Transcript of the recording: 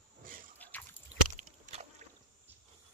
(no speech)